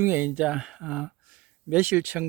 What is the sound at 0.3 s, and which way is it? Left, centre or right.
Speech, right.